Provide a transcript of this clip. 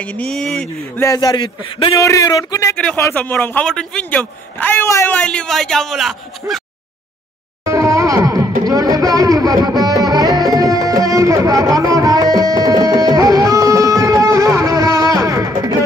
Ngi nii les arbitres dañoo réeroon, ku nekk di xool sa morom, xamatuñ fi ñu jëm. Ay waay waay, lii waay jàmm la.